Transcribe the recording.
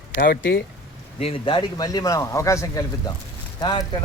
కాబట్టి దీని దాడికి మళ్ళీ మనం అవకాశం కల్పిద్దాం.